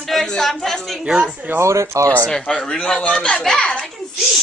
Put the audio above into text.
So I'm testing glasses. You hold it? All right. Yes, sir. All right, read it out loud. That's not that bad. I can see.